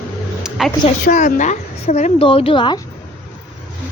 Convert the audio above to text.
Arkadaşlar şu anda sanırım doydular.